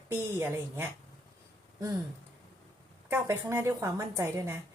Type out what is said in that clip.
ปี้อะไรอย่างเงี้ย ก้าวไปข้างหน้าด้วยความมั่นใจด้วยนะ